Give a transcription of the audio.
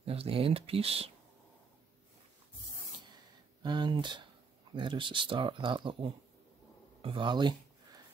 There's the end piece, and there is the start of that little valley.